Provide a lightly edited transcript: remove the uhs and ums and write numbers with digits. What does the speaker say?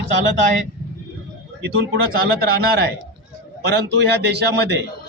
चालत आहे, इथून पुढं चालत राहणार आहे. परंतु ह्या देशामध्ये